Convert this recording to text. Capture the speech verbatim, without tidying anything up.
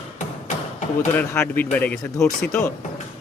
কবুতরের হার্টবিট বেড়ে গেছে, ধরছি তো।